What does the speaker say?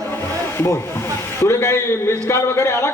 बोल. तुला काही मिस कॉल वगैरे आला?